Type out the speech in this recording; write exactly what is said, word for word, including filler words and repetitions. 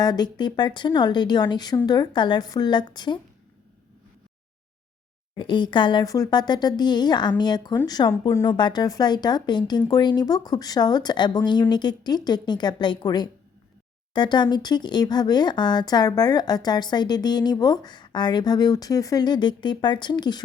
দেখতেই পারছেন অলরেডি অনেক সুন্দর কালারফুল লাগছে। এই কালারফুল পাতাটা দিয়েই আমি এখন সম্পূর্ণ বাটারফ্লাইটা পেন্টিং করে নিব খুব সহজ এবং ইউনিক একটি টেকনিক অ্যাপ্লাই করে। পাতাটা আমি ঠিক এইভাবে চারবার চার সাইডে দিয়ে নিব, আর এভাবে উঠিয়ে ফেলে দেখতেই পারছেন কি।